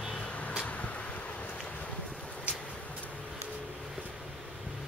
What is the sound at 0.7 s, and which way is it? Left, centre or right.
Vehicle, left.